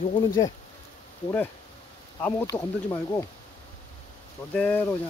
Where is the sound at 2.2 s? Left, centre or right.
Centre.